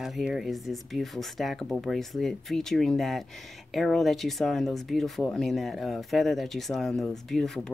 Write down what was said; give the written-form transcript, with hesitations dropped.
Here is this beautiful stackable bracelet featuring that arrow that you saw in those beautiful, I mean that feather that you saw in those beautiful.